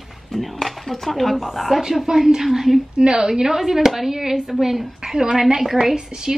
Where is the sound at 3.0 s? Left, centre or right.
Centre.